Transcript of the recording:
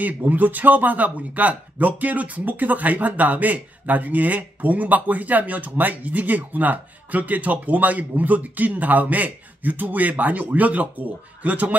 몸소 체험하다 보니까 몇 개로 중복해서 가입한 다음에 나중에 보험금 받고 해지하면 정말 이득이겠구나. 그렇게 저 보험왕이 몸소 느낀 다음에 유튜브에 많이 올려드렸고, 그래서 정말.